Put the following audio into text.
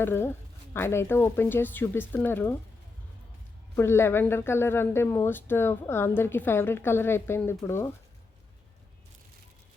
ఆయన అయితే ఓపెన్ చేసి చూపిస్తున్నారు. ఇప్పుడు లెవెండర్ కలర్ అంటే మోస్ట్ అందరికీ ఫేవరెట్ కలర్ అయిపోయింది ఇప్పుడు.